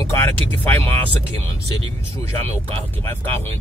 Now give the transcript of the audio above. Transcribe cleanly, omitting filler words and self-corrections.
Um cara aqui que faz massa aqui, mano. Se ele sujar meu carro aqui, vai ficar ruim.